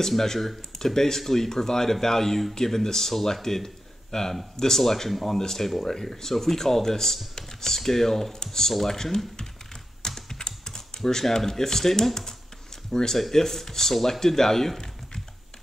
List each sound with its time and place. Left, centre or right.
0.1 s speech: centre
10.0 s typing: centre
12.9 s speech: centre